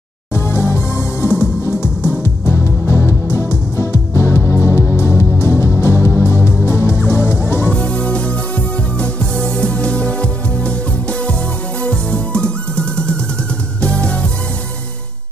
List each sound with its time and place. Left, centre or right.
0.3 s music: left
7.7 s music: centre